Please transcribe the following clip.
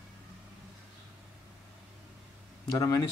There are many